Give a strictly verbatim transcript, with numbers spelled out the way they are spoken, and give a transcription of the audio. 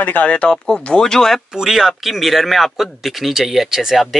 मैं दिखा देता हूँ आपको, वो जो है पूरी आपकी मिरर में आपको दिखनी चाहिए अच्छे से। आप देख।